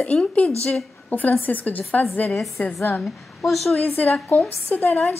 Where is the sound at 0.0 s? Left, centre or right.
Left.